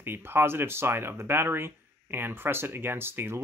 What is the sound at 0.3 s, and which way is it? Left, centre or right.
Speech, right.